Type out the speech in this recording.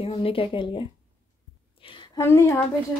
हमने क्या क्या लिया है, हमने यहाँ पे जो।